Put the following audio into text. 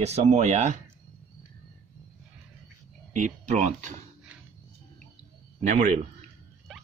É só molhar e pronto. Né, Murilo?